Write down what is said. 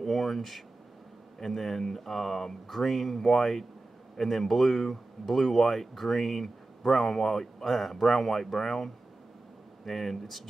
orange, and then green, white, and then blue, blue, white, green, brown, white, brown, white, brown. And it's